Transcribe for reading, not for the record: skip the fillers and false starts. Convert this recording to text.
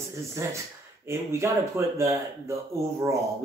Is that we got to put the overall.